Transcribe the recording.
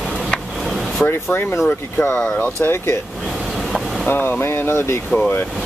Freddie Freeman rookie card. I'll take it. Oh man, another decoy.